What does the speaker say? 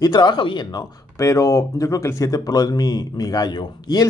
Y trabaja bien, ¿no? Pero yo creo que el 7 Pro es mi gallo. Y el